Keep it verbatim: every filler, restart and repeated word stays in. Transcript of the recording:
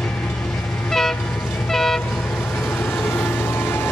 (no speech)